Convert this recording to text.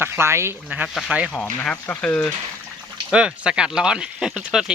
ตะไคร้นะครับตะไคร้หอมนะครับก็คือ สกัดร้อน โทษที